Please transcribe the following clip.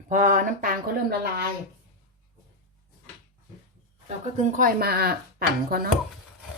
พอน้ำตาลเขาเริ่มละลาย เราก็ถึงค่อยมาปั่นเขาเนาะ